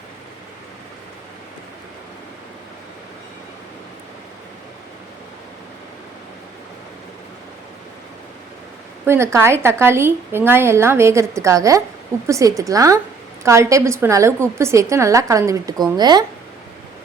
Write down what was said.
இப்போ இந்த காய், தக்காளி, வெங்காயம் எல்லாம் வேகிறதுக்காக உப்பு சேர்த்துக்கலாம். 1/4 டேபிள் ஸ்பூன் அளவுக்கு உப்பு சேர்த்து நல்லா கலந்து விட்டுக்கோங்க.